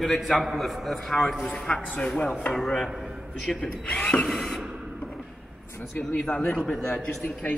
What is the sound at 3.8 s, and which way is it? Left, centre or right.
Speech, left.